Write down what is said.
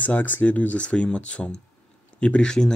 Исаак следует за своим отцом. И пришли на